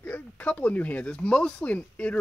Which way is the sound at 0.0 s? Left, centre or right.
Left.